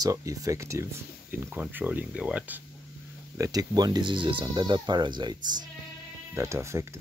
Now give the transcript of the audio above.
So effective in controlling the what? The tick-borne diseases and other parasites that affect.